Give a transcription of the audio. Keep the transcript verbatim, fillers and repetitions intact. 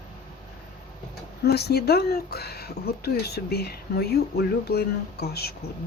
На сніданок готую собі мою улюблену кашку.